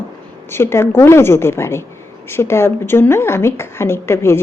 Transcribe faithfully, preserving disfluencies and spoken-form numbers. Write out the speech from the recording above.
সেটা গলে যেতে পারে, সেটার জন্য আমি খানিকটা ভেজে।